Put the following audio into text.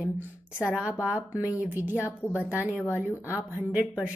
शराब आप, मैं ये विधि आपको बताने वाली हूँ, आप 100%